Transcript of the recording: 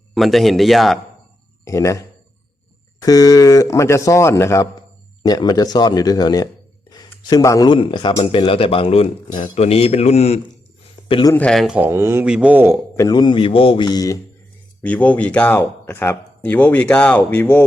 มันจะเห็นได้ยาก เห็นนะ คือมันจะซ่อนนะครับ เนี่ยมันจะซ่อนอยู่ด้วยแถวเนี้ย ซึ่งบางรุ่นนะครับ มันเป็นแล้วแต่บางรุ่นนะตัวนี้เป็นรุ่นแพงของ vivo เป็นรุ่น vivo V9 นะครับ vivo V9 vivo.